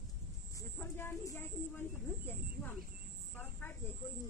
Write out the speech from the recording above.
ये थोड़ी जानी जाए के नहीं बनी तो घुस जाए कुआं में पर फाट जाए कोई नहीं।